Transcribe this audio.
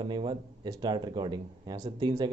करने के बाद स्टार्ट रिकॉर्डिंग, यहाँ से 3 सेकंड।